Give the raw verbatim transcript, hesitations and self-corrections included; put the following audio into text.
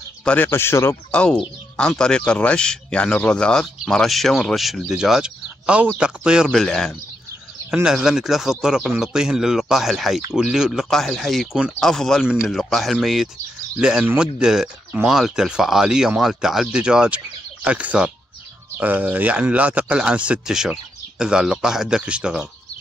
طريق الشرب أو عن طريق الرش، يعني الرذاذ مرشه ونرش الدجاج، أو تقطير بالعين. هن هذين ثلاث طرق نعطيهن للقاح الحي، واللي اللقاح الحي يكون أفضل من اللقاح الميت، لأن مدة مالته الفعالية مالته على الدجاج أكثر، آه يعني لا تقل عن ست أشهر إذا اللقاح عندك اشتغل.